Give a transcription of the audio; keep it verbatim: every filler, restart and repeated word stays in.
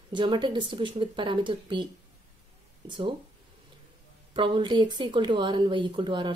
Geometric distribution with parameter p. So probability x equal to r and y equal to r are.